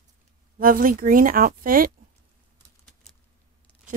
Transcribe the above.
Lovely green outfit.